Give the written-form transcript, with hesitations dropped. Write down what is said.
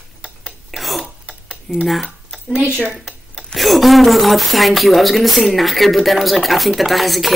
Nah. Nature. Oh my god, thank you. I was gonna say knacker, but then I was like, I think that that has a K.